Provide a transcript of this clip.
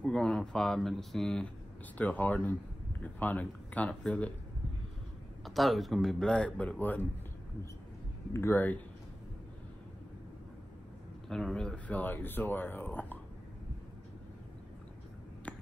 We're going on 5 minutes in. It's still hardening. You can kind of feel it. I thought it was gonna be black, but it wasn't. It was gray. I don't really feel like Zorro.